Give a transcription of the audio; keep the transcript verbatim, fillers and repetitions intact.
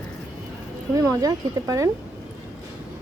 খুবই মজা, খেতে পারেন।